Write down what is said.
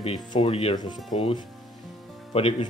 Maybe 4 years, I suppose. But it was